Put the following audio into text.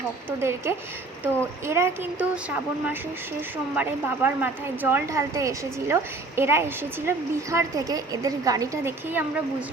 ভক্তদেরকে। তো এরা কিন্তু শ্রাবণ মাসের শেষ সোমবারে বাবার মাথায় জল ঢালতে এসেছিল। এরা এসেছিল বিহার থেকে। এদের গাড়িটা দেখেই আমরা বুঝলাম।